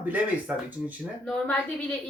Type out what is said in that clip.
Bilemeyiz tabii için içine. Normalde bile.